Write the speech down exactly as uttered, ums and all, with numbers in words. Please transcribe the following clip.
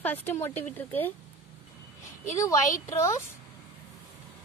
First மொட்டு விட்டுருக்கு. இது ஒயிட் ரோஸ்.